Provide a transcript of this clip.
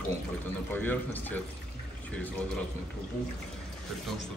Помпа это на поверхности, через возвратную трубу, при том, что